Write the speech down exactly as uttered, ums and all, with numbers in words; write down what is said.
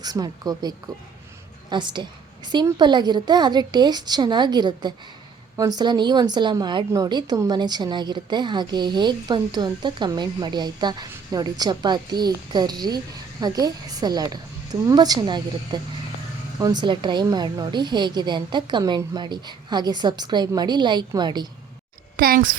ಮಾಡ್ಕೋಬೇಕು ಅಷ್ಟೇ. ಸಿಂಪಲ್ಲಾಗಿರುತ್ತೆ, ಆದರೆ ಟೇಸ್ಟ್ ಚೆನ್ನಾಗಿರುತ್ತೆ. ಒಂದು ಸಲ ನೀವು ಒಂದು ಸಲ ಮಾಡಿ ನೋಡಿ, ತುಂಬಾ ಚೆನ್ನಾಗಿರುತ್ತೆ. ಹಾಗೆ ಹೇಗೆ ಬಂತು ಅಂತ ಕಮೆಂಟ್ ಮಾಡಿ, ಆಯಿತಾ? ನೋಡಿ, ಚಪಾತಿ, ಕರ್ರಿ ಹಾಗೆ ಸಲಾಡ್ ತುಂಬ ಚೆನ್ನಾಗಿರುತ್ತೆ. ಒಂದು ಸಲ ಟ್ರೈ ಮಾಡಿ ನೋಡಿ, ಹೇಗಿದೆ ಅಂತ ಕಮೆಂಟ್ ಮಾಡಿ. ಹಾಗೆ ಸಬ್ಸ್ಕ್ರೈಬ್ ಮಾಡಿ, ಲೈಕ್ ಮಾಡಿ. Thanks.